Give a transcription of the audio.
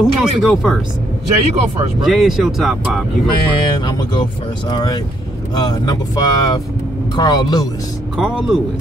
Who wants to go first? Jay, you go first, bro. Jay, it's your top five. You go first. Man, I'm going to go first. All right. Number 5, Carl Lewis. Carl Lewis.